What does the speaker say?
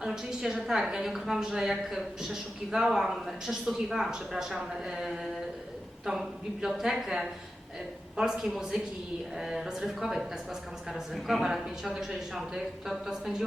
Ale oczywiście, że tak. Ja nie ukrywam, że jak przesłuchiwałam, przepraszam, tą bibliotekę polskiej muzyki rozrywkowej, to jest polska muzyka rozrywkowa lat 50., 60., to spędziłam